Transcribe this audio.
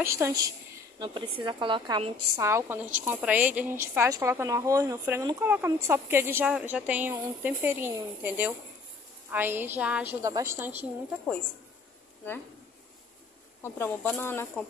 Bastante. Não precisa colocar muito sal. Quando a gente compra ele, a gente faz, coloca no arroz, no frango. Não coloca muito sal, porque ele já tem um temperinho, entendeu? Aí já ajuda bastante em muita coisa, né? Compramos banana, compramos.